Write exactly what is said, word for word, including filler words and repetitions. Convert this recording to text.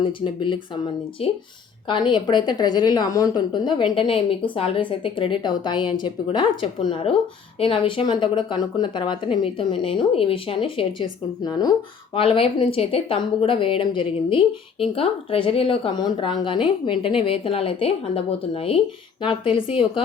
సంబంధించిన బిల్లుకి సంబంధించి. కానీ ఎప్పుడైతే ట్రెజరీలో అమౌంట్ ఉంటుందో వెంటనే మీకు శాలరీస్ అయితే క్రెడిట్ అవుతాయి అని చెప్పి కూడా చెప్పున్నారు. నేను ఆ విషయం అంతా కూడా కనుక్కున్న తర్వాతనే మీతో నేను ఈ విషయాన్ని షేర్ చేసుకుంటున్నాను. వాళ్ళ వైపు నుంచి అయితే తంబు కూడా వేయడం జరిగింది. ఇంకా ట్రెజరీలోకి అమౌంట్ రాగానే వెంటనే వేతనాలు అయితే అందబోతున్నాయి. నాకు తెలిసి ఒక.